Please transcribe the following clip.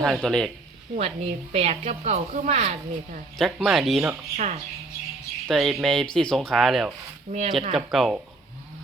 ทางตัวเลข หวดนี่8กับ9คือมานี่ค่ะ จักมาดีเนาะ ค่ะ แต่แม่ FC สงขลาแล้ว แม่น 7 ค่ะ กับ9